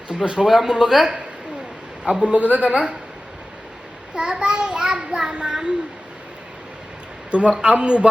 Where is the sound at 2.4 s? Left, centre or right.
Right.